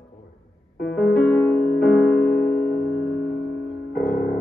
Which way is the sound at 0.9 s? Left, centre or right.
Centre.